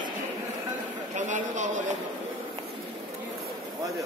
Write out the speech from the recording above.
Kəmərini bağla. Hadi.